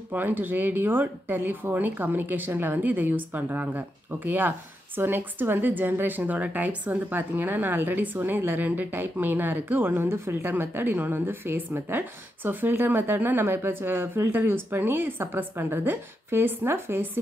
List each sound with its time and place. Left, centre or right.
0.1 s a woman's voice: right